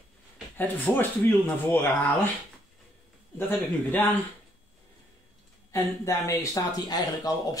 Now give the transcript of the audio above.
Het voorste wiel naar voren halen. Dat heb ik nu gedaan. En daarmee staat hij eigenlijk al op.